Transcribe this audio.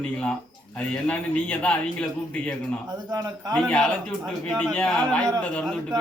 பண்ணிக்கலாம். அது என்னன்னு நீங்கள் தான் அவங்கள கூப்பிட்டு கேட்கணும். அதுக்கான கால நீங்கள் அழைச்சி விட்டு போயிட்டீங்க, வாய்ப்பிட்ட திறந்து விட்டு.